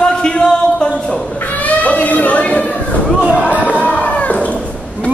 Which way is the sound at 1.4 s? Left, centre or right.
Left.